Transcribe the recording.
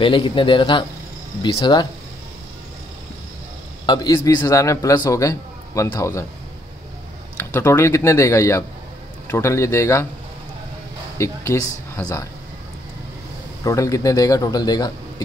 पहले कितने दे रहा था? 20,000। अब इस 20,000 में प्लस हो गए 1,000, तो टोटल कितने देगा ये? अब टोटल ये देगा 21,000। टोटल कितने देगा? टोटल देगा।